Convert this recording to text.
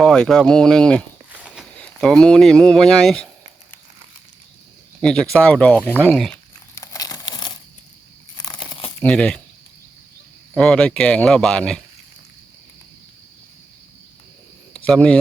พ้ออีกแล้วหมู่หนึ่งนี่ แต่ว่าหมู่นี่หมู่บ่ใหญ่ นี่จัก 20 ดอกนี่มั้งนี่ นี่เด้ โอ้ ได้แกงแล้วบาดนี่ ส่ำนี้